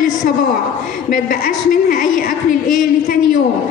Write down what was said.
الصباح، ما تبقاش منها اي اكل لايه لتاني يوم.